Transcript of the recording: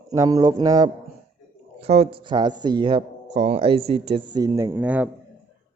นำลบนะครับ เข้าขา 4 ครับของ IC 741 นะครับ